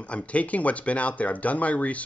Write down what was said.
I'm taking what's been out there. I've done my research.